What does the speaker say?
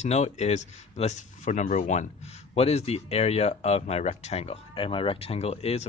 To know is, let's for number one, what is the area of my rectangle? And my rectangle is,